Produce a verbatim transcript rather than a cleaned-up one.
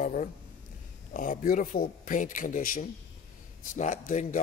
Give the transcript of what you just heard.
Uh, beautiful paint condition. It's not dinged up.